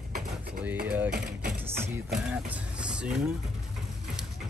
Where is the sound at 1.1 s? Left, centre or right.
Right.